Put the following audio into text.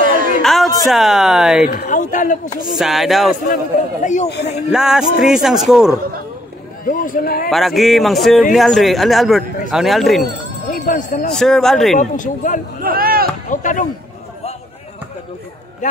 Outside. Side out. Last 3 ang score. Para game ang serve ni Albert, ang ni Aldrin. Serve Aldrin.